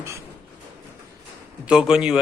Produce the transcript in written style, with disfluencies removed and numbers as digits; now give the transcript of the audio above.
Dogoniłem.